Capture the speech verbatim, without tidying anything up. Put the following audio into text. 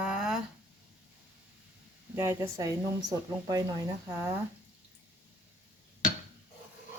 ยายจะใส่นมสดลงไปหน่อยนะคะ